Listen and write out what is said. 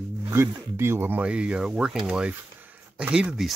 Good deal of my working life. I hated these.